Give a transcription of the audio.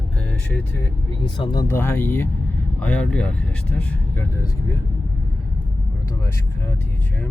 Şeriti bir insandan daha iyi ayarlıyor arkadaşlar. Gördüğünüz gibi. Burada başka diyeceğim.